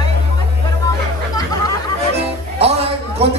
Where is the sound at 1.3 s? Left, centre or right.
Centre.